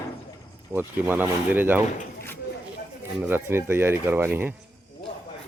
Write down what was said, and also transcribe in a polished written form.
ઓચકીમાના મંદિરે જાઉં અને રથની તૈયારી કરવાની છે.